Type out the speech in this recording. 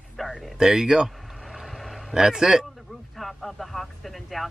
There you go. That's it.